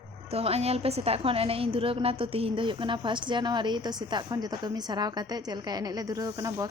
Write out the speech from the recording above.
ᱛᱚ ᱦᱚᱸᱜᱼᱚᱭ ᱧᱮᱞ ᱯᱮ, ᱥᱮᱛᱟᱜ ᱠᱷᱚᱱ ᱮᱱᱮᱡ ᱤᱧ ᱫᱷᱩᱨᱟᱹᱣ ᱠᱟᱱᱟ᱾ ᱛᱚ ᱛᱤᱦᱤᱧ ᱫᱚ ᱦᱩᱭᱩᱜ ᱠᱟᱱᱟ 1 ᱡᱟᱱᱩᱣᱟᱨᱤ᱾ ᱛᱚ ᱥᱮᱛᱟᱜ ᱠᱷᱚᱱ ᱡᱚᱛᱚ ᱠᱟᱹᱢᱤ ᱥᱟᱨᱟᱣ ᱠᱟᱛᱮ ᱪᱮᱫ ᱞᱮᱠᱟ ᱮᱱᱮᱡ ᱞᱮ ᱫᱷᱩᱨᱟᱹᱣ ᱠᱟᱱᱟ᱾ ᱵᱚᱠᱥ᱾